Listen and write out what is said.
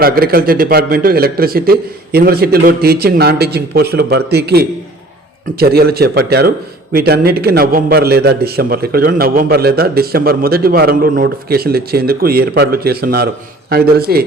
Agriculture department, electricity, యూనివర్సిటీలో teaching, non teaching పోస్టుల భర్తీకి చర్యలు చేపట్టారు. వీటన్నిటికీ నవంబర్ లేదా డిసెంబర్, ఇక్కడ చూడండి, నవంబర్ లేదా డిసెంబర్ మొదటి వారంలో నోటిఫికేషన్లు ఇచ్చేందుకు ఏర్పాట్లు చేస్తున్నారు. నాకు తెలిసి.